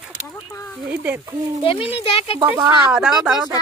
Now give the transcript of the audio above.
এই দেখুন। এমনি দেখ একটা বাবা, দাঁড়াও দাঁড়াও।